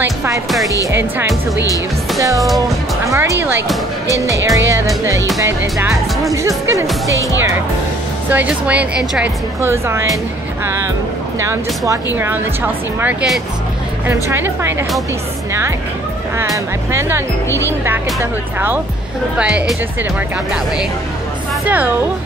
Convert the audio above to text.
Like 5:30 and time to leave. So I'm already like in the area that the event is at, so I'm just gonna stay here. So I just went and tried some clothes on. Now I'm just walking around the Chelsea Market and I'm trying to find a healthy snack. I planned on eating back at the hotel, but it just didn't work out that way. So